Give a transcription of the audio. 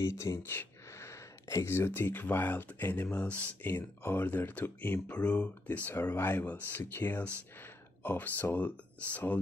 Eating exotic wild animals in order to improve the survival skills of soldiers.